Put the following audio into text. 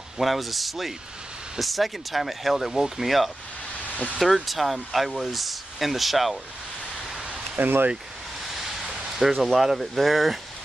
When I was asleep. The second time it hailed, it woke me up. The third time I was in the shower. And like, there's a lot of it there.